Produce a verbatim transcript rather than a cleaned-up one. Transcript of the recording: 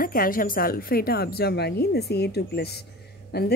Calcium சல்ஃபேட்டாக absorb ஆகி இந்த CA two plus வந்து.